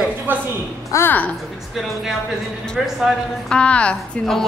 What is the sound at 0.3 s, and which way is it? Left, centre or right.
Speech, right.